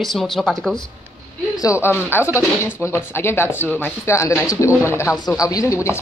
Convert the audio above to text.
Smooth, no particles. So I also got a wooden spoon, but I gave that to my sister, and then I took the old one in the house. So I'll be using the wooden spoon.